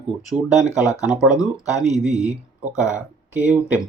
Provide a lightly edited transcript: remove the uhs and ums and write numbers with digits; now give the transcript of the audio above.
చూడ్డానికి అలా కనపడదు, కానీ ఇది ఒక కేవ్ టెంపుల్.